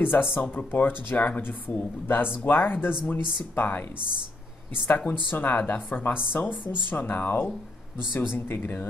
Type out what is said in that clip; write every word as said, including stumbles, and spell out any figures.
Autorização para o porte de arma de fogo das guardas municipais está condicionada à formação funcional dos seus integrantes.